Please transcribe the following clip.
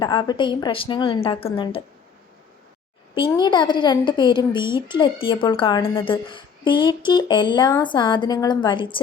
അവിടെയും പ്രശ്നങ്ങൾ ഉണ്ടാക്കുന്നുണ്ട്. പിന്നീട് അവർ രണ്ടുപേരും വീട്ടിലെത്തിയപ്പോൾ കാണുന്നത് വീട്ടിൽ എല്ലാ സാധനങ്ങളും വലിച്ച്.